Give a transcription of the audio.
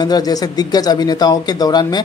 जैसे दिग्गज अभिनेताओं के दौरान में।